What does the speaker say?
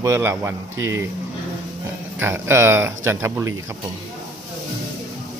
เวอร์ลาวันที่ จันทบุรีครับผม